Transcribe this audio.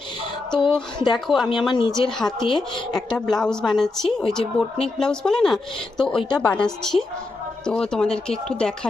তো দেখো, আমি আমার নিজের হাতে একটা ব্লাউজ বানাচ্ছি, ওই যে boat neck blouse বলে না, তো ওইটা বানাচ্ছি। তো তোমাদেরকে একটু দেখা।